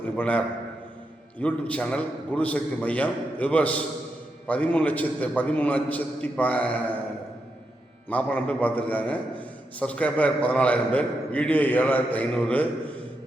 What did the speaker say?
நிபுணர். YouTube channel Gurushakti மையம். Viewers 13,40,000 பேர் பார்த்துருக்காங்க. சப்ஸ்கிரைபர் 14,000 பேர். வீடியோ 7500.